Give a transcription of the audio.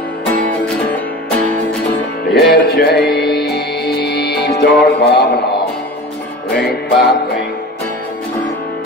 Yeah, the chain started popping off, link by link.